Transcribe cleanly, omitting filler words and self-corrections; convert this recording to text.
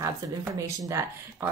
Tabs of information that